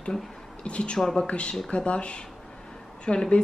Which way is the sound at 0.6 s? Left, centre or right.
Left.